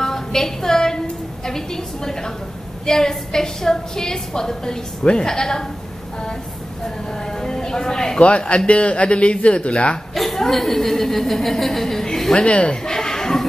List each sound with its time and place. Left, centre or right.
0.0 s music: centre
1.4 s a woman's voice: centre
7.3 s speech: centre
8.2 s speech: left
10.1 s chuckle: centre
10.4 s a woman's voice: centre
12.4 s speech: left
12.8 s a sound: centre